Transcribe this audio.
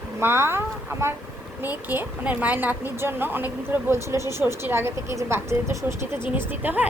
মা আমার মেয়েকে, মানে মায়ের নাতনির জন্য অনেকদিন ধরে বলছিল সে ষষ্ঠীর আগে থেকে যে বাচ্চাদের তো ষষ্ঠীতে জিনিস দিতে হয়।